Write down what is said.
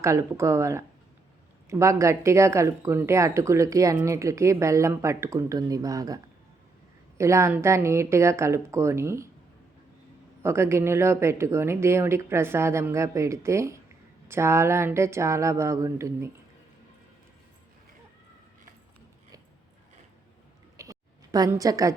కలుపుకోవాలి. బాగా గట్టిగా కలుపుకుంటే అటుకులకి అన్నిటికీ బెల్లం పట్టుకుంటుంది బాగా. ఇలా అంతా నీట్గా కలుపుకొని ఒక గిన్నెలో పెట్టుకొని దేవుడికి ప్రసాదంగా పెడితే చాలా అంటే చాలా బాగుంటుంది. పంచ.